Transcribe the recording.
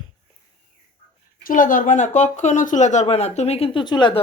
চুলা ধরবা না, কখনো চুলা ধরবা না তুমি কিন্তু চুলা।